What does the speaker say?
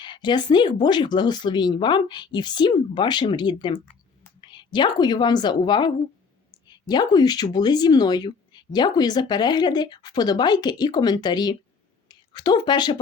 Рясних Божих благословінь вам і всім вашим рідним. Дякую вам за увагу. Дякую, що були зі мною. Дякую за перегляди, вподобайки і коментарі. Хто вперше